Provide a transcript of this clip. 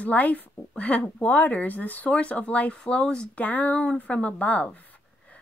Life waters, the source of life flows down from above.